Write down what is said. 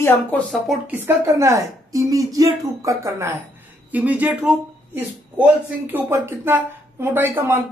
हमको सपोर्ट किसका करना है, इमीडिएट रूफ का करना है। इमीडिएट रूफ इस कोल सिंक के ऊपर कितना मोटाई का।